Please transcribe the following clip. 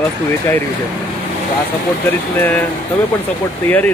વસ્તુ વેચાઈ રહ્યું છે. તો આ સપોર્ટ કરીશ ને તમે પણ સપોર્ટ તૈયારી.